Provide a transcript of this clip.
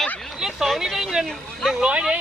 เลข2นี่ได้เงิน100เด้